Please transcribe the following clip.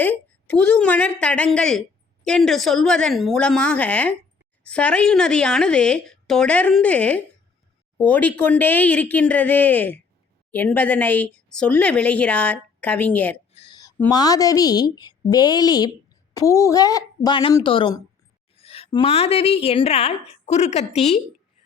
புதுமணற் தடங்கள் என்று சொல்வதன் மூலமாக சரயு நதியானது தொடர்ந்து ஓடிக்கொண்டே இருக்கின்றது என்பதனை சொல்ல விளைகிறார் கவிஞர். மாதவி வேலி பூக வனம் தோறும். மாதவி என்றால் குறுக்கத்தி.